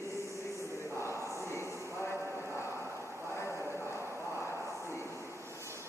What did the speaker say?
6 and a half, 6, 5 and a half, 5 and a half, 5, 6.